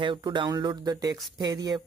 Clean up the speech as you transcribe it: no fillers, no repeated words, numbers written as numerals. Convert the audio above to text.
Have to download the TaxFairy app.